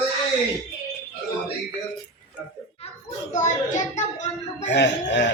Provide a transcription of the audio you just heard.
দরজাটা বন্ধ করে। হ্যাঁ।